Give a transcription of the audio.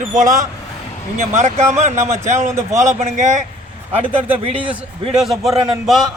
போகலாம். நீங்கள் மறக்காமல் நம்ம சேனல் வந்து ஃபாலோ பண்ணுங்கள். அடுத்தடுத்த வீடியோஸை போடுற நண்பா.